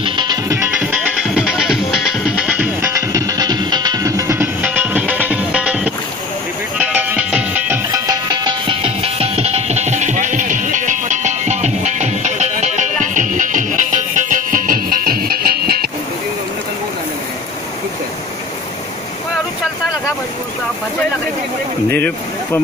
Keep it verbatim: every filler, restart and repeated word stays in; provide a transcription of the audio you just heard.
कोई और चलता लगा भजन लगा। निरुपम।